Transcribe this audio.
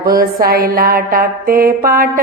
बसायला टाकते पाट.